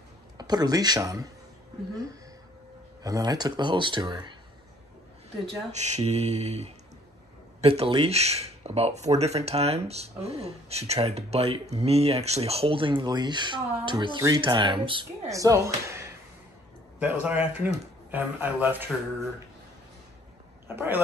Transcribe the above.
I put her leash on, and then I took the hose to her. Did ya? She bit the leash about 4 different times. Oh. She tried to bite me actually holding the leash 2 or 3 times. So that was our afternoon. And I left her, I probably left